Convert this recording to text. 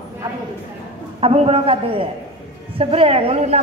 Abang bro kade. Sebre ngulu na.